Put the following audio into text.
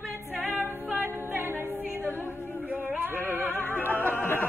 Bit terrified, but then I see the look in your eyes.